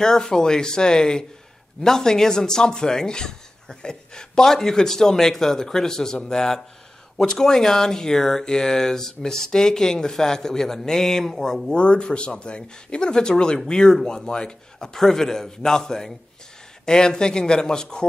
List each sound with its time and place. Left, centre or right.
0.0 s speech: centre
11.6 s speech: left